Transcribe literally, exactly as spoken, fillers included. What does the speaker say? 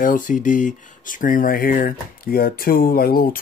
L C D screen right here. You got two like little